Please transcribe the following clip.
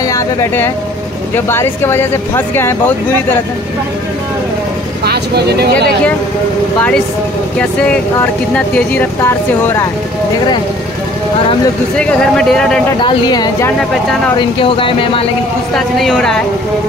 यहाँ पे बैठे हैं जो बारिश की वजह से फंस गए हैं बहुत बुरी तरह से। 5 बजने ये देखिए बारिश कैसे और कितना तेजी रफ्तार से हो रहा है, देख रहे हैं। और हम लोग दूसरे के घर में डेरा डंडा डाल दिए हैं, जान ना पहचाना, और इनके हो गए मेहमान, लेकिन पूछताछ नहीं हो रहा है।